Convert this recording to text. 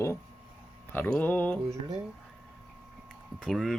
바로 보여줄래?